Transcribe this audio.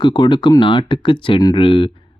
கொடுக்கும் நாட்டுக்குச் சென்று.